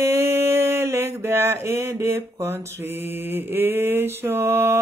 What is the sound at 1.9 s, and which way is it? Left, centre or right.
Mantra, right.